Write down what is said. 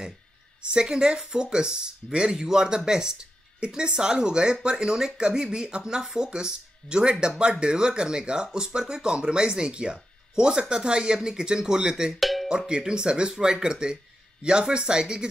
Second है focus, where you are the best. इतने साल हो गए पर इन्होंने कभी भी अपना फोकस जो है डब्बा डिलीवर करने का, उस पर कोई कॉम्प्रोमाइज नहीं किया। हो सकता था ये अपनी किचन खोल लेते और catering service provide करते, या फिर साइकिल की।